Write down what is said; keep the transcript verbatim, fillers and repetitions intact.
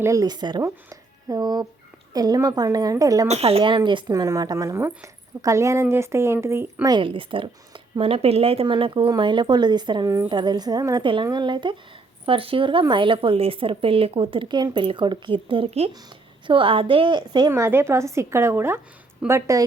మైలలు తీస్తారు. సో ఎల్లమ్మ పండుగ అంటే ఎల్లమ్మ కళ్యాణం చేస్తున్నాం అనమాట మనము. కళ్యాణం చేస్తే ఏంటిది, మైలలు తీస్తారు. మన పెళ్ళి అయితే మనకు మైలపోలు తీస్తారు అంటారు తెలుసు కదా. మన తెలంగాణలో అయితే ఫర్ ష్యూర్గా మైలపోలు తీస్తారు పెళ్ళి కూతురికి అండ్ పెళ్ళి కొడుకు ఇద్దరికి. సో అదే సేమ్ అదే ప్రాసెస్ ఇక్కడ కూడా, బట్.